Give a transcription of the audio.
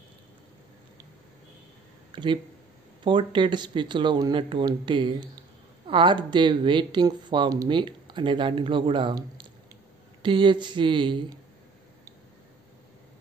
Reported స్పీచ్లో ఉన్నటువంటి "Are they waiting for me" అనే దానిలో కూడా THE.